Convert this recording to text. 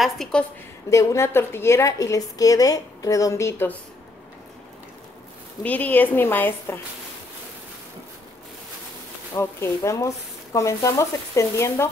Plásticos de una tortillera y les quede redonditos. Viri es mi maestra. Ok, vamos, comenzamos extendiendo.